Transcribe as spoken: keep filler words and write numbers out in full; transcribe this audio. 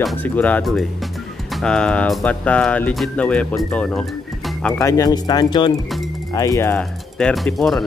Ako sigurado eh. Uh, but uh, legit na weapon to, no? Ang kanyang stanchion ay uh, thirty-four.